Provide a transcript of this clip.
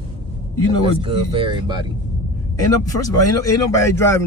You know what's good for everybody. Ain't no, first of all, ain't nobody driving.